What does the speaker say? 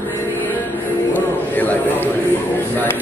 They like they playing.